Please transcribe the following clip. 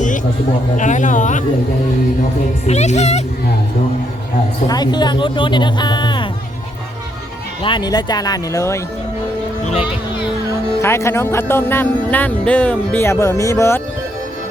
ก็สิมอบหน้าที่ อะไรเหรอ เอื้อยใหญ่เนาะ แพงสีเนาะ ขายเครื่องอุดหนุนนี่นะคะ ร้านนี้เลยจ้า ร้านนี้เลย นี่เลย ขายขนมข้าวต้ม น้ำดื่ม เบียร์เบอร์มีเบิด